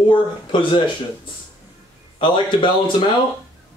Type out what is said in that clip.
Possessions. I like to balance them out.